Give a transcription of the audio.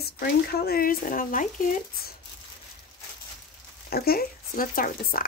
Spring colors, and I like it. Okay, so let's start with the socks.